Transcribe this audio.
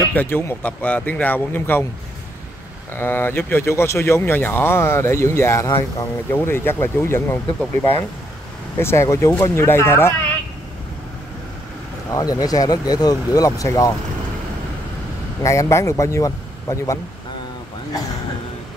Giúp cho chú một tập Tiếng Rao 4.0, giúp cho chú có số vốn nho nhỏ để dưỡng già thôi. Còn chú thì chắc là chú vẫn còn tiếp tục đi bán. Cái xe của chú có nhiêu đây thôi đó. Đó, nhìn cái xe rất dễ thương giữa lòng Sài Gòn. Ngày anh bán được bao nhiêu anh? Bao nhiêu bánh? Khoảng.